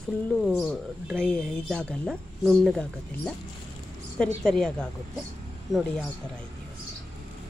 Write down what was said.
Full dry ಇದಾಗಲ್ಲ, ನುಣ್ಣಗಾಗೋದಿಲ್ಲ, ತರಿ ತರಿಯಾಗುತ್ತೆ. ನೋಡಿ ಯಾವ ಥರ ಇದೆಯೋ ಅಂತ.